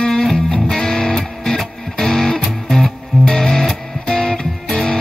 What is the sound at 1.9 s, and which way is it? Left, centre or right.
Music, centre.